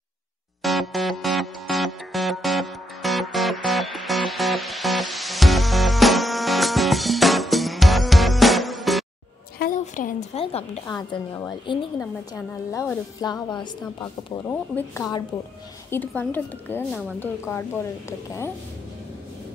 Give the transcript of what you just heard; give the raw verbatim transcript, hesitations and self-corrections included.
Hello friends, welcome to Arts in Your World. இன்றைக்கி நம்ம சேனலில் ஒரு ஃப்ளவர்ஸ் தான் பார்க்க போகிறோம் வித் கார்ட்போர்ட். இது பண்ணுறதுக்கு நான் வந்து ஒரு கார்ட்போர்டு எடுத்திருக்கேன்.